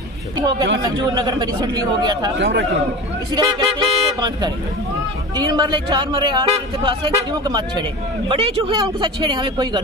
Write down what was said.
हो गया था महजूर नगर में रिसेंटली हो गया था, इसलिए हम कहते हैं कि वो बंद करें। 3 मरले, 4 मरले, 8 मरले के पास है, गरीबों को मत छेड़े, बड़े जो हैं उनके साथ छेड़े, हमें कोई।